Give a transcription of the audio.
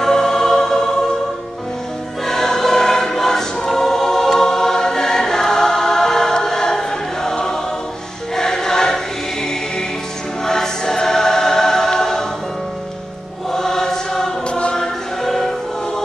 They'll learn much more than I'll ever know. And I think to myself, what a wonderful